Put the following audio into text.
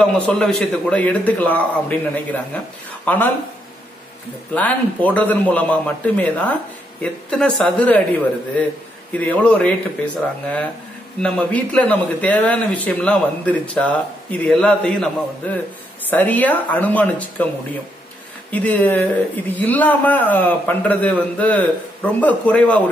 அவங்க சொல்ற விஷயத்தை கூட எடுத்துக்கலாம் அப்படின்னு நினைக்கிறாங்க. ஆனால் இந்த பிளான் போடுறதன் மூலமா மட்டுமே தான் எத்தனை சதுர அடி வருது, இது எவ்வளவு ரேட்டு பேசுறாங்க, நம்ம வீட்டுல நமக்கு தேவையான விஷயம்லாம் வந்துருச்சா, இது எல்லாத்தையும் நம்ம வந்து சரியா அனுமானிச்சுக்க முடியும். இது இல்லாம பண்றது வந்து ரொம்ப குறைவா ஒரு